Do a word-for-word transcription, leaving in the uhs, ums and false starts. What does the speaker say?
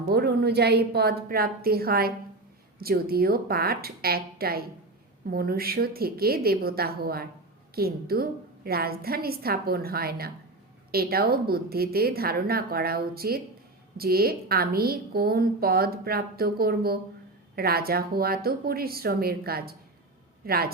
নম্বর অনুযায়ী পদ প্রাপ্তি হয়। যদিও পাঠ একটাই, মনুষ্য থেকে দেবতা হওয়ার, কিন্তু রাজধানী স্থাপন হয় না। এটাও বুদ্ধিতে ধারণা করা উচিত যে আমি কোন পদ প্রাপ্ত করব। রাজা হওয়া তো পরিশ্রমের কাজ। রাজা।